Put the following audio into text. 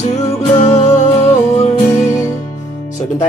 To glory. So doon tayo.